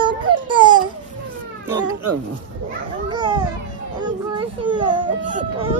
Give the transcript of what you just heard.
നോക്ക്.